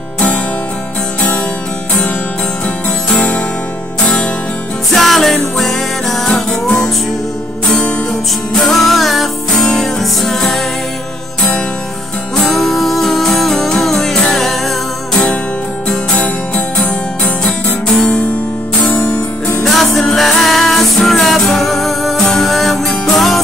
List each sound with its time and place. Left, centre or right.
3.2 s music: left
4.9 s music: centre
6.3 s music: centre
8.6 s music: centre
12.4 s music: centre
16.8 s music: left
19.6 s music: centre